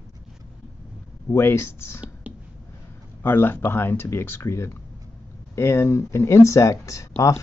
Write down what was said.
Wastes are left behind to be excreted. In an insect,